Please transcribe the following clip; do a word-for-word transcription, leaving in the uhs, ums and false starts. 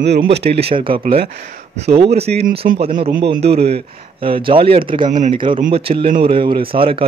வந்து ரொம்ப ஸ்டைலிஷாக இருக்காப்புல. ஸோ ஒவ்வொரு சீன்ஸும் பார்த்தீங்கன்னா ரொம்ப வந்து ஒரு ஜாலியாக எடுத்திருக்காங்கன்னு நினைக்கிறேன். ரொம்ப சில்லுன்னு ஒரு ஒரு சார.